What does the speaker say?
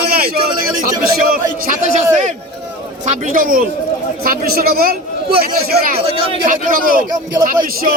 2600 27 আছে, 26 double, 2600 double, 2700 double, 2600।